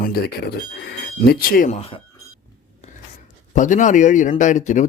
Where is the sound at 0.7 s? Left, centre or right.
Left.